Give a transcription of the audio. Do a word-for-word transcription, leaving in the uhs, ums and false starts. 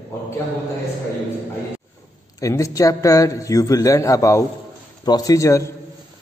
और क्या होता है इसका यूज, आइए। In this chapter you will learn about procedure.